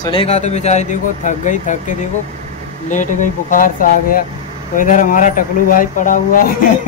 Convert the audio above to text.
सुलेखा तो बेचारी देखो थक गई, थक के देखो लेट गई, बुखार सा आ गया। तो इधर हमारा टकलू भाई पड़ा हुआ है।